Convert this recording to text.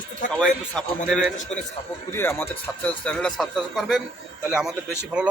সবাই একটু সাপোর্ট দেবেন। করে সাপোর্ট করিয়ে আমাদের চ্যানেলটা সাবস্ক্রাইব করবেন, তাহলে আমাদের বেশি ভালো।